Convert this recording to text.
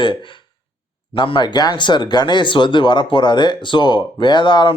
நம்ம கேங்ஸ்டர் கணேஷ் வந்து வரப்போகிறாரு. ஸோ வேதாளம்.